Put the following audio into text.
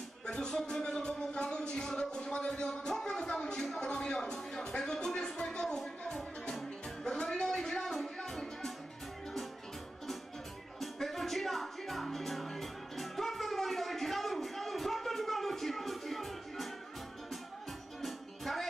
Pentru socrul, pentru domnul Caluci, să dă cu jumătate de milion, tot pentru Caluci, până la milion. Pentru Tuti Scoitorul, pentru Mărin Originalul, pentru Cina, tot pentru Mărin Originalul, tot pentru Caluci, care